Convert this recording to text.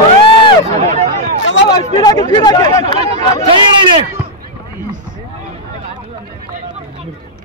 ചെയ്യണേ.